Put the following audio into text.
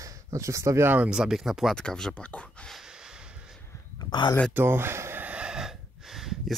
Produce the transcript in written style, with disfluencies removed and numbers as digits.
Znaczy wstawiałem zabieg na płatka w rzepaku. Ale to jest.